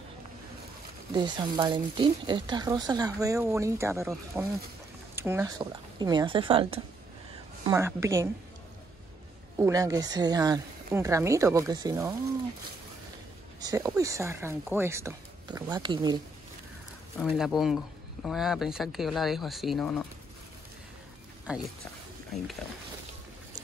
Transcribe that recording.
De San Valentín. Estas rosas las veo bonitas, pero son una sola. Y me hace falta más bien una que sea un ramito, porque si no... Uy, se arrancó esto. Pero va aquí, miren. No me la pongo. No voy a pensar que yo la dejo así, no, no. Ahí está. Ahí quedó.